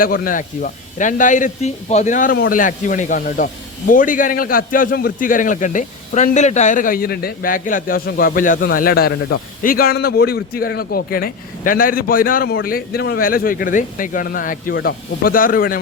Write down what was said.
കുറഞ്ഞ Activa 2016 model ആക്റ്റീവാണ് ഈ കാണുന്നത് കേട്ടോ. ബോഡി കാര്യങ്ങളൊക്കെ അത്യാവശ്യം വൃത്തി കാര്യങ്ങളൊക്കെ ഉണ്ട്. ഫ്രണ്ടിൽ ടയർ കഴിഞ്ഞിട്ടുണ്ട്. ബാക്കിൽ അത്യാവശ്യം കുഴപ്പമില്ലാത്ത നല്ല ടയർ ഉണ്ട് കേട്ടോ. ഈ കാണുന്ന ബോഡി വൃത്തി കാര്യങ്ങളൊക്കെ ഓക്കെയാണ്. 2016 മോഡൽ. ഇതിന് നമ്മൾ വില ചോദിക്കുന്നത് ഈ കാണുന്ന ആക്റ്റീവ് കേട്ടോ, 36 രൂപയാണ്.